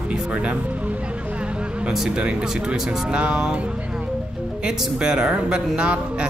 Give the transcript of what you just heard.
For them, considering the situations now, it's better, but not as